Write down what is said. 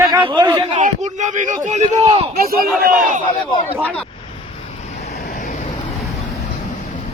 গুণ্ডামি নচলিব। নচলিব।